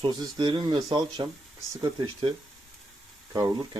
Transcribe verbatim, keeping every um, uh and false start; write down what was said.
Sosislerim ve salçam kısık ateşte kavrulurken.